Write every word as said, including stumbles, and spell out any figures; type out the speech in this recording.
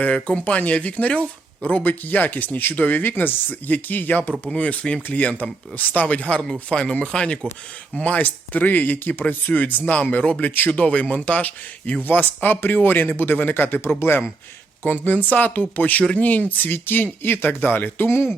Е, Компанія Вікнарьов робить якісні чудові вікна, з- які я пропоную своїм клієнтам. Ставить гарну файну механіку, майстри, які працюють з нами, роблять чудовий монтаж, і у вас апріорі не буде виникати проблем конденсату, почорнінь, цвітінь і так далі. Тому